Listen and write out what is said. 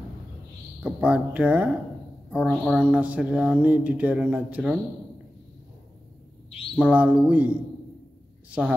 Kepada orang-orang Nasrani di daerah Najran melalui.